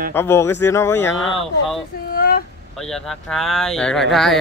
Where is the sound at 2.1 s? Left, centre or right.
Left.